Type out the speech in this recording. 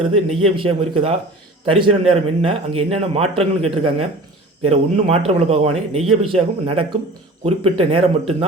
நெய் அபிஷேகம் இருக்குதா, தரிசன நேரம் என்ன, அங்கே என்னென்ன மாற்றங்கள்னு கேட்டிருக்காங்க. வேறு ஒன்றும் மாற்றம் இல்லை பகவானே. நெய் அபிஷேகம் நடக்கும் குறிப்பிட்ட நேரம் மட்டும்தான்.